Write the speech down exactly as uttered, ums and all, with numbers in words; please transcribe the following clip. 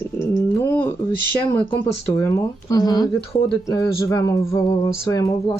Ну, ще ми компостуємо Угу. відходи, живемо в своєму власному.